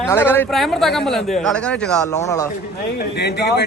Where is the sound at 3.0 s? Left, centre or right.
Left.